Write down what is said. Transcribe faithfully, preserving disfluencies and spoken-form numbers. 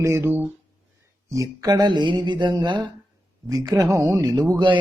లేదు? ఎక్కడ లేని విధంగా విగ్రహం నిలువుగా.